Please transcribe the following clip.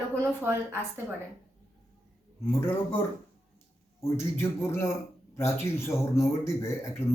কোনো ফল আসতে পারে। মোটের ওপর ঐতিহ্যপূর্ণ প্রাচীন শহর নবদ্বীপে একটা।